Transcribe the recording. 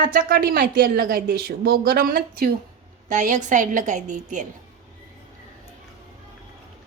આ ચકડીમાં તેલ લગાવી દઈશું. બહુ ગરમ નથી થયું તો આ એક સાઈડ લગાવી દઈએ તેલ.